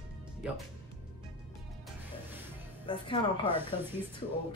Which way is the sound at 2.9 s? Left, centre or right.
Centre.